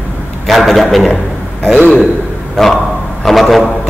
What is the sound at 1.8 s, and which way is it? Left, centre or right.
A man's voice, centre.